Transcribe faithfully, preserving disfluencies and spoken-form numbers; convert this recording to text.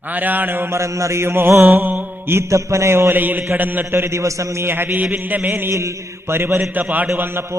ആരാണ് ഉമർ എന്നറിയുമോ? ഈത്തപ്പനയോലയിൽ കിടന്നിട്ടൊരു ദിവസം ഈ ഹബീബിന്റെ മേനിയിൽ പരുപരുത്ത പാട് വന്നപ്പോൾ.